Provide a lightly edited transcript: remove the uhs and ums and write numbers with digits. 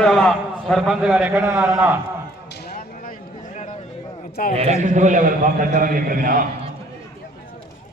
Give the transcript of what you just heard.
సర్పంచ్ గారు ఎక్కడున్నారన్నా? ఎలక్షన్స్ ప్రచారం ఎక్కడ?